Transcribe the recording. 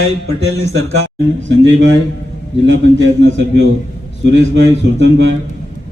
પટેલની સરકાર, સંજયભાઈ, જિલ્લા પંચાયતના સભ્યો સુરેશભાઈ, સુલતાનભાઈ.